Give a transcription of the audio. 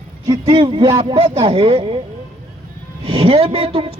किती व्यापक आहे हे मी तुमच्या.